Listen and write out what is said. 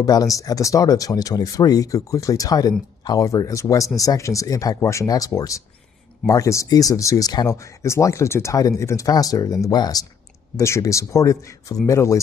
Balance at the start of 2023 could quickly tighten, however, as Western sanctions impact Russian exports. Markets east of the Suez Canal is likely to tighten even faster than the West. This should be supportive for the Middle East.